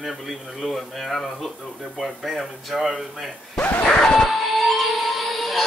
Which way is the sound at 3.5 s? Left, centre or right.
Left.